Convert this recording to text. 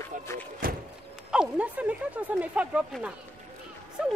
Oh, na sɛ meka kyerɛ sɛ mefa dropping a sɛ.